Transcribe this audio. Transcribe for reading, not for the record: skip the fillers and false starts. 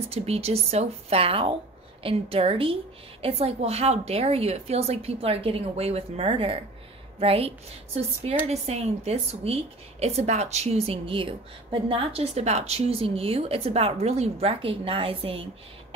To be just so foul and dirty. It's like, well, how dare you? It feels like people are getting away with murder, right? So Spirit is saying this week, it's about choosing you, but not just about choosing you. It's about really recognizing.